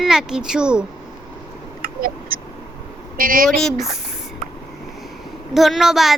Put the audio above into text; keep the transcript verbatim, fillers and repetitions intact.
না কিছু। গরিব। ধন্যবাদ।